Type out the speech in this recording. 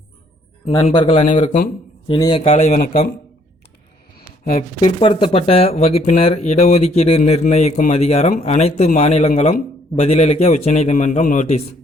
நண்பர்கள் அனைவருக்கும் இனிய காலை வணக்கம். பிற்படுத்தப்பட்ட வகுப்பினர் இடஒதுக்கீடு நிர்ணயிக்கும் அதிகாரம் அனைத்து மாநிலங்களும் பதிலளிக்க உச்சநீதிமன்றம் நோட்டீஸ்.